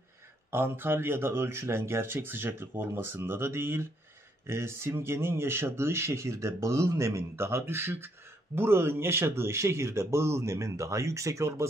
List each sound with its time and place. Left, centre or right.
0.5 s speech: right